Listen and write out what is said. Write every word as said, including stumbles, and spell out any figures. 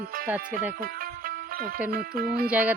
তো আজকে দেখো একটা নতুন জায়গা।